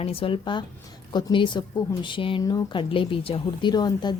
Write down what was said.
ಸ್ವಲ್ಪ ಕೊತ್ತಂಬರಿ ಸೊಪ್ಪು, ಹುಣಸೆಹಣ್ಣು, ಕಡಲೆ ಬೀಜ ಹುರಿದಿರೋ ಅಂಥದ್ದು.